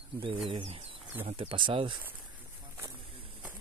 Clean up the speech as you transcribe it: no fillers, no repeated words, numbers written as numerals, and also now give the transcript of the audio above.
De los antepasados.